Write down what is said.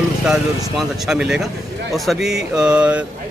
उसका जो रिस्पांस अच्छा मिलेगा और सभी।